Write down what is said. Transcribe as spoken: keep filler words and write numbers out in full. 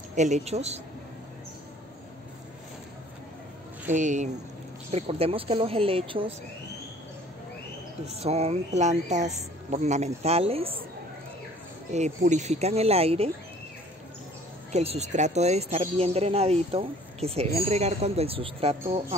Helechos. Eh, recordemos que los helechos son plantas ornamentales, eh, purifican el aire, que el sustrato debe estar bien drenadito, que se deben regar cuando el sustrato